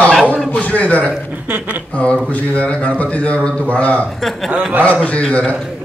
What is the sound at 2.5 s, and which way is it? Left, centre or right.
A man's voice, left.